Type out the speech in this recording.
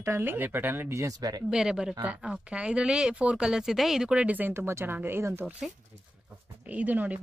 ಅದೇ pattern designs ಬೇರೆ ಬೇರೆ ಬರುತ್ತೆ. ಓಕೆ, ಇದರಲ್ಲಿ 4 ಕಲರ್ಸ್ ಇದೆ. ಇದು ಕೂಡ ಡಿಸೈನ್ ತುಂಬಾ ಚೆನ್ನಾಗಿದೆ. ಇದೊಂದು ತೋರಿಸಿ. ಇದು ನೋಡಿ.